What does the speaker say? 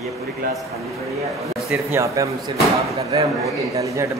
ये पूरी क्लास खाली पड़ी है और सिर्फ यहाँ पे हम सिर्फ काम कर रहे हैं। हम बहुत इंटेलिजेंट।